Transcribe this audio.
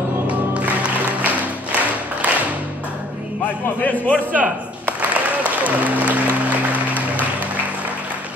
Mais uma vez, força!